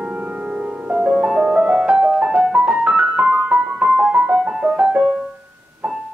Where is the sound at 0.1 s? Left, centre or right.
Right.